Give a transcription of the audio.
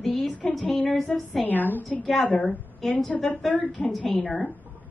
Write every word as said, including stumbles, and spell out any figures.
These containers of sand together into the third container.